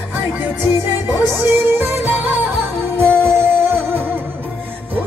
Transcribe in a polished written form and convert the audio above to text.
爱着一个无心的人啊。